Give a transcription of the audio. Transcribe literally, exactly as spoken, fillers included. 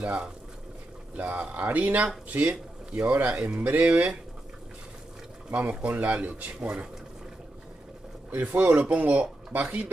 La, la harina, ¿sí? Y ahora en breve vamos con la leche. Bueno, el fuego lo pongo bajito.